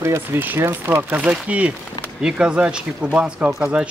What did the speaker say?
Преосвященство, казаки и казачки Кубанского казачьего.